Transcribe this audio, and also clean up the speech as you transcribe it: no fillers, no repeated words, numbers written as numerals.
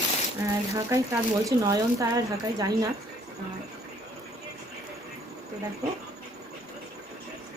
ঢাকায় তাঁত বলছে, নয়নতারা ঢাকায়, জানি না। তো দেখো।